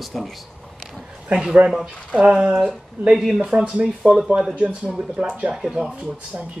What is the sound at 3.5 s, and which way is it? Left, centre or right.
Speech, centre.